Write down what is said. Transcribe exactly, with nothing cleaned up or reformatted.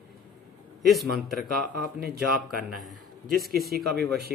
इस मंत्र का आपने जाप करना है। जिस किसी का भी वशी।